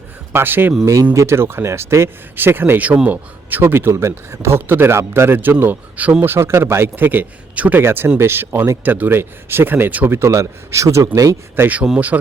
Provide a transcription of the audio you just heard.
পাশে মেইন গেটের ওখানে আসতে, সেখানেই সৌম্য ছবি তুলবেন। ভক্তদের আবদারের জন্য সৌম্য সরকার বাইক থেকে ছুটে গেছেন বেশ অনেকটা দূরে, সেখানে ছবি তোলার সুযোগ নেই, তাই সৌম্য সরকার।